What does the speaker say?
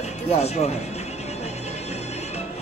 Yeah, go ahead.